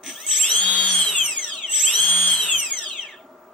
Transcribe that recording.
(no speech)